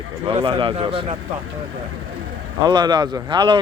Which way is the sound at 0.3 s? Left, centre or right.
Right.